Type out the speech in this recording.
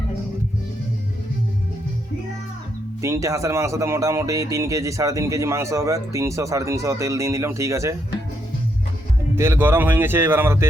তিনটে হাঁসের মাংসতে মোটামুটি 3 কেজি 3.5 কেজি মাংস হবে। 300 350 তেল দিয়ে দিলাম, ঠিক আছে। তেল গরম হয়ে গেছে, এবার আমরা।